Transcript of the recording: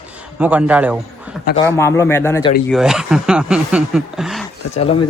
હું કંટાળ્યો હું, નકર હવે મામલો મેદાને ચડી ગયો હે. તો ચલો મિત્રો.